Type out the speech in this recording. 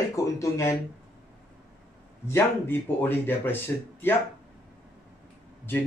Keuntungan yang diperoleh daripada setiap jenis.